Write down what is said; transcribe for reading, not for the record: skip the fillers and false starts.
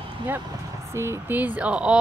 Yep. See, these are all.